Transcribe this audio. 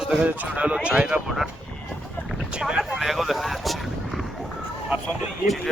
দেখা যাচ্ছে ওটা হলো চায়না বর্ডার, চীনের ফ্ল্যাগও দেখা যাচ্ছে। চীনের।